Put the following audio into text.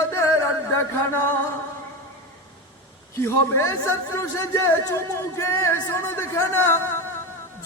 আড্ডাখানা। কি হবে ছাত্র সেজে চুমুকে সনদখানা।